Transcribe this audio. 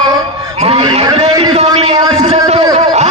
మా స్వామి ఆశీస్సులతో.